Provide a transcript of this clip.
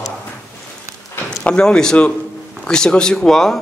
Abbiamo visto queste cose qua.